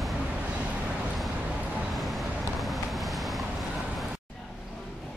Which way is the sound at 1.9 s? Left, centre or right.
Centre.